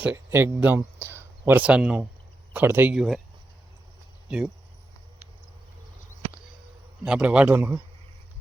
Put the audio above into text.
એકદમ વરસાદનું ખડ થઈ ગયું છે, જોયું? આપણે વાઢવાનું છે.